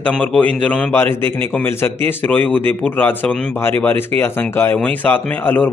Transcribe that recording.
सितंबर को इन जिलों में बारिश देखने को मिल सकती है। सिरोही, उदयपुर, राजसमंद में भारी बारिश की आशंका है। वहीं साथ में अलवर,